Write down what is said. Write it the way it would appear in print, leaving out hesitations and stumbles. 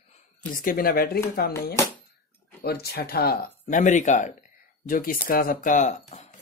जिसके बिना बैटरी का काम नहीं है। और छठा मेमोरी कार्ड, जो कि इसका सबका।